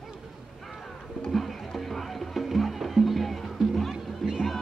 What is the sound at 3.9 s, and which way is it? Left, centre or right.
Music, centre.